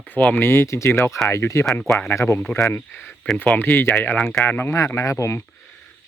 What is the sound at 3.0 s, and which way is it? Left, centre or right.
Speech, centre.